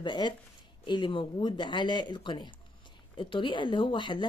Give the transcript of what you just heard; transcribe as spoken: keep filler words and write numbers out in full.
المسابقات اللي موجود على القناة. الطريقة اللي هو حلها.